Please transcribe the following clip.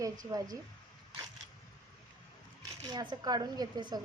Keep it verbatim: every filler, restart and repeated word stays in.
घ्यायची भाजी. मी असं काढून घेते सगळं.